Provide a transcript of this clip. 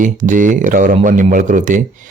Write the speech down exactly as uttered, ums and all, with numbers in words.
जे रावरामबा निंबाळकर होते.